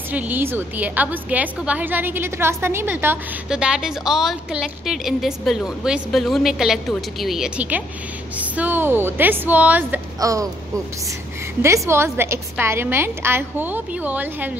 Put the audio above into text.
Release होती है। अब उस गैस को बाहर जाने के लिए तो रास्ता नहीं मिलता, तो that is all collected in this balloon, वो इस बलून में कलेक्ट हो चुकी हुई है, ठीक है। So this was the experiment. I hope you all have